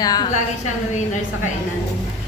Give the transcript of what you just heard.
Lagi siyang winner sa kainan.